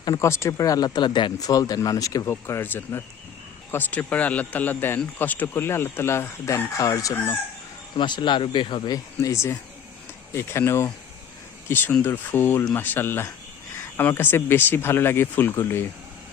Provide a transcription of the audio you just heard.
কারণ কষ্টের পরে আল্লাহ তাআলা দেন, ফল দেন মানুষকে ভোগ করার জন্য। কষ্টের পরে আল্লাহ তাআলা দেন, কষ্ট করলে আল্লাহ তাআলা দেন খাওয়ার জন্য। তো মাশাআল্লাহ আরও বের হবে। এই যে এখানেও কি সুন্দর ফুল, মাশাআল্লাহ। আমার কাছে বেশি ভালো লাগে ফুলগুলোই।